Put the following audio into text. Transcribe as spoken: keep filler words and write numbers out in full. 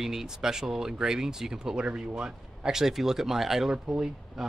Neat special engravings. You can put whatever you want. Actually, if you look at my idler pulley, um,